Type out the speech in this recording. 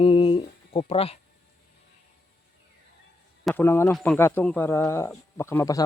Kopra. Ako ng ano, panggatong para baka mabasa.